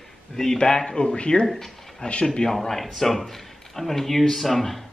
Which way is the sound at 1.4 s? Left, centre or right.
Centre.